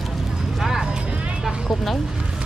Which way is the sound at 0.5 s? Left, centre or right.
Centre.